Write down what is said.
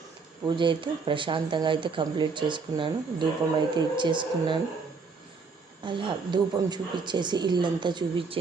పూజ అయితే ప్రశాంతంగా అయితే కంప్లీట్ చేసుకున్నాను. ధూపం అయితే ఇచ్చేసుకున్నాను. అలా ధూపం చూపించేసి ఇల్లంతా చూపించేసి.